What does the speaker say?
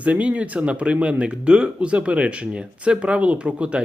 Замінюється на прийменник de у запереченні. Це правило про кота.